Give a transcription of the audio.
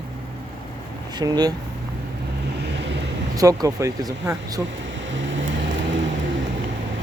Şimdi sok kafayı kızım. Heh, sok.